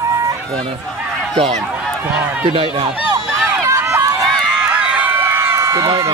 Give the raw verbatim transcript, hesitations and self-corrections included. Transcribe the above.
Corner. Gone. Gone. Good night now. Good night now.